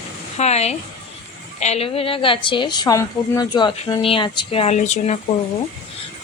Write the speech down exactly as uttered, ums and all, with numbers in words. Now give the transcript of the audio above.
High, aloe vera গাছের সম্পূর্ণ যত্ন নিয়ে আজকে আলোচনা করব।